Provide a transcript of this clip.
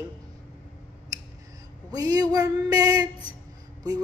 We were meant. We